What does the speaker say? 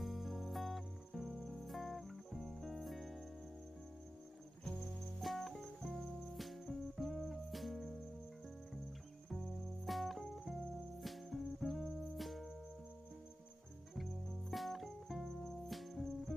(no speech)